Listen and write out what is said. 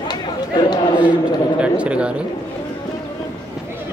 ஸ்ட்ரைக்கில் அடிச்சிருக்காரு.